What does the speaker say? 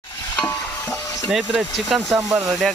ಸ್ನೇಹಿತರೆ, chicken sambar ready.